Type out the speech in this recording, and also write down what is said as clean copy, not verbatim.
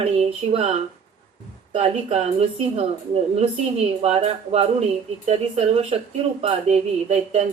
Shiva, Kalika, नृसिंही, वारुणी इत्यादी सर्व शक्तिरूपा देवी दैत्यांच्या.